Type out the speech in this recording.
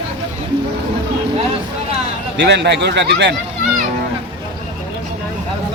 দিবেন ভাই গরুটা দিবেন?